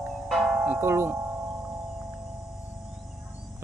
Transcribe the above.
มันก็ลุง